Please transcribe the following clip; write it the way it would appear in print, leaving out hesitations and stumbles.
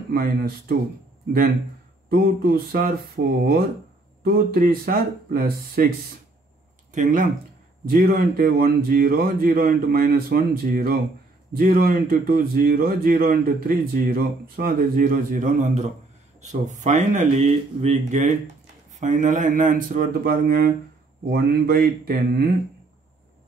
Minus 2. Then 2 2s are 4, 2 3s are plus 6. ஓகேங்களா? 0 into 1 0, 0 into minus 1 0, 0 into 2 0, 0 into 3 0. So அது 0 0ன்னு வந்துடும். So finally we get, ஃபைனலாக என்ன answer வருது பாருங்கள், 1 by 10.